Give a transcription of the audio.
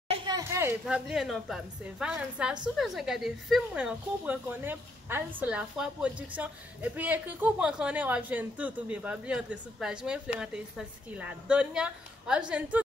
Hey hey hey, pa bliye non pa m se Valensa, si w bezwen gade fim mwen an Kou Pran Konnen, al sou La Foi Production epi ekri Kou Pran Konnen w ap jwenn tout, oubyen pa bliye antre sou paj mwen Fleurante Espace ki la Donia, w ap jwenn tout.